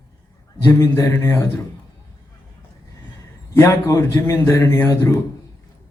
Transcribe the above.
ಜಮೀನ್ದಾರಣಿ ಆದರು. ಯಾಕೆ ಅವ್ರು ಜಮೀನ್ದಾರಣಿ ಆದರು?